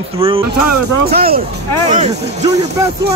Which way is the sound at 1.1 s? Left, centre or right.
Right.